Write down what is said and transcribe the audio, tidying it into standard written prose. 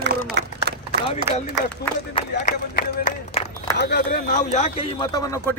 ಇವರನ್ನ ನಾವೀಗ ಅಲ್ಲಿಂದ ಅಷ್ಟು ದೂರದಿಂದ ಇಲ್ಲಿ ಯಾಕೆ ಬಂದಿದ್ದೇವೆ ಹೇಳಿ? ಹಾಗಾದ್ರೆ ನಾವು ಯಾಕೆ ಈ ಮತವನ್ನು ಕೊಟ್ಟಿದ್ದೇವೆ?